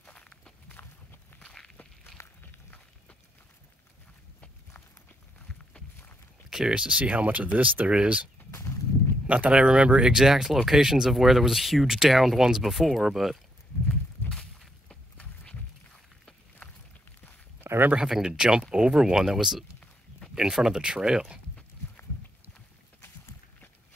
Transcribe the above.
Curious to see how much of this there is. Not that I remember exact locations of where there was huge downed ones before, but I remember having to jump over one that was in front of the trail.